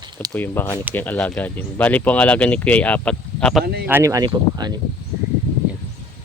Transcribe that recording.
Ito po yung baka ni Kuya alaga din. Bali po ang alaga ni Kuya ay apat, apat, anim, anim po, anim. Yan.